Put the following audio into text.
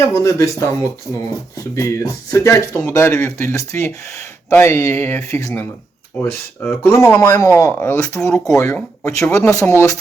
Вони десь там от, ну, собі сидять в тому дереві, в тій листві, та й фіг з ними. Ось, коли ми ламаємо листву рукою, очевидно, саму листву.